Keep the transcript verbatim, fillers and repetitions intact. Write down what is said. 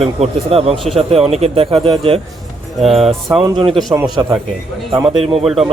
করতেছে না। এবং সে সাথে অনেকের দেখা যায় যে সাউন্ডজনিত সমস্যা থাকে। আমাদের মোবাইলটা আমরা।